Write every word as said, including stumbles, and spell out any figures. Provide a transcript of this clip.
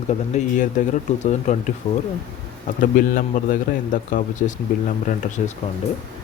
కదండి, ఇయర్ దగ్గర two thousand twenty four. అక్కడ బిల్ నెంబర్ దగ్గర ఇందాక కాపీ చేసిన bill number enter చేసుకోండి.